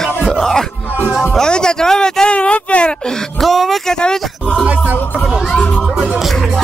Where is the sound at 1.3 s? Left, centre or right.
Centre.